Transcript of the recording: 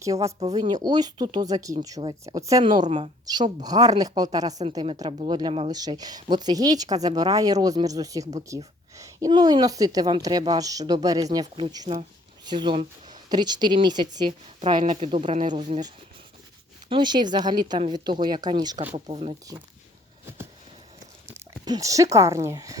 У вас повинні ось тут закінчуватися. Оце норма, щоб гарних 1,5 см було для малишей. Бо цигейчка забирає розмір з усіх боків. І, ну, і носити вам треба аж до березня включно сезон. 3-4 місяці правильно підобраний розмір. Ну, ще й взагалі там від того, яка ніжка по повноті. Шикарні.